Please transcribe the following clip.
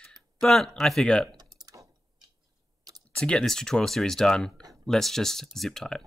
But I figure to get this tutorial series done, let's just zip tie it.